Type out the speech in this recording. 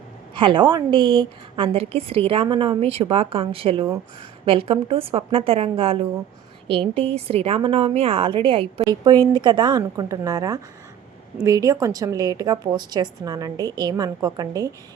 Hello అండి, అందరికీ శ్రీరామనవమి శుభాకాంక్షలు. Welcome to స్వప్న తరంగాలు. ఏంటి శ్రీరామనవమి ఆల్రెడీ అయిపోయింది కదా అనుకుంటున్నారా? వీడియో కొంచెం లేట్గా పోస్ట్ చేస్తున్నానండి, ఏమనుకోకండి.